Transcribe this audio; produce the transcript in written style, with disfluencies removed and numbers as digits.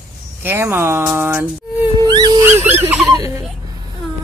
Come on.